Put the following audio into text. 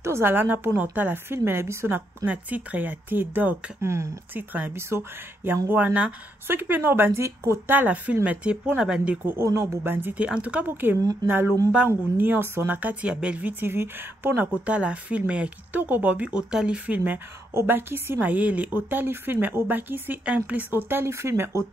Tozala na mpona otala film na biso na titre ya T-Doc. Titre na biso yango wana. Soki mpe na obandi kotala film te, mpona bandeko oyo na bobandi te, en tout cas boke na lombangu nyonso na kati ya Bellevue TV mpona kotala film ya kitoko. Bobi otali film, obakisi mayele, otali film, obakisi un plus, otali film.